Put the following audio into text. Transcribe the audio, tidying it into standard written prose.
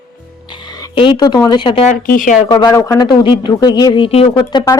এই তো তোমাদের সাথে আর কি শেয়ার করবো। আর ওখানে তো উদিত ঢুকে গিয়ে ভিডিও করতে পারে।